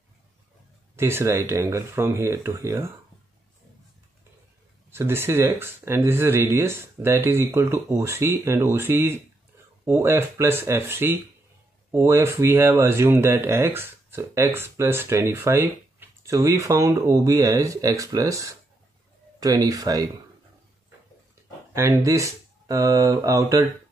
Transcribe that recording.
This right angle from here to here. So this is x and this is radius, that is equal to OC, and OC is OF plus FC. OF we have assumed that x, so x plus 25. So we found OB as x plus 25, and this outer